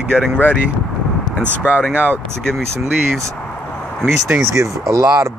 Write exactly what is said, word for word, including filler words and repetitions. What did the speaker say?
Getting ready and sprouting out to give me some leaves. And these things give a lot of